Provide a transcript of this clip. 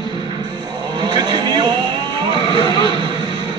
受けてみよ。